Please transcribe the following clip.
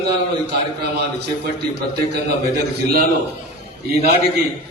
తెలంగాణలో ఈ కార్యక్రమాన్ని చేపట్టి ప్రత్యేకంగా మెదక్ జిల్లాలో ఈనాటికి